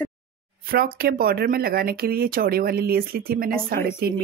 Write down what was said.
Frock के border में लगाने के लिए चौड़ी वाली लेस ली थी मैंने 3.5।